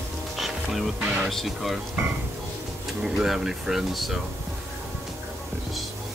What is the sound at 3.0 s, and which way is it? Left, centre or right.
Speech, centre.